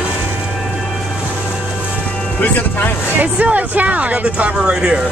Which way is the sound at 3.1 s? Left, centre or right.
Right.